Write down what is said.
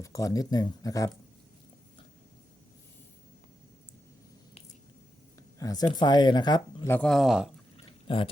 ก่อนนิดนึงนะครับ เส้นไฟนะครับเราก็